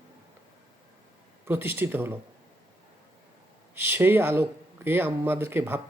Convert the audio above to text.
প্রতিষ্ঠিত হলো। সেই আলোকে আমাদেরকে ভাবতে।